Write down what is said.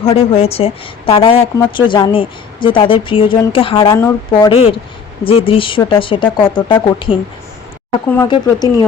ঘরে হয়েছে তারাই একমাত্র জানে যে তাদের প্রিয়জনকে হারানোর পরের যে দৃশ্যটা সেটা কতটা কঠিন। ঠাকুমাকে প্রতিনিয়ত।